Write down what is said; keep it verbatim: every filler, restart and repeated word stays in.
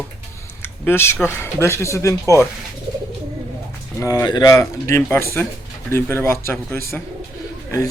বেশ বেশ কিছুদিন পর এরা ডিম পাড়ছে, ডিম পেড়ে বাচ্চা ফুটাইছে। এই।